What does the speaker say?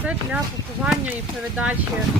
Це для пакування і передачі.